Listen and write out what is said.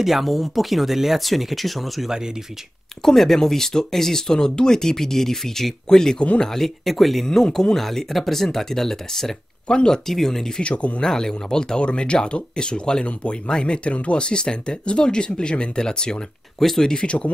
Vediamo un pochino delle azioni che ci sono sui vari edifici. Come abbiamo visto, esistono due tipi di edifici, quelli comunali e quelli non comunali rappresentati dalle tessere. Quando attivi un edificio comunale una volta ormeggiato e sul quale non puoi mai mettere un tuo assistente, svolgi semplicemente l'azione. Questo edificio comunale